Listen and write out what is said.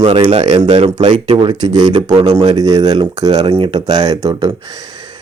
അറിയില്ല. എന്തായാലും ഫ്ലൈറ്റ് പിടിച്ച് ജയിലിൽ പോണ മാതിരി ചെയ്താലും ഇറങ്ങിയിട്ട് താഴത്തോട്ട്.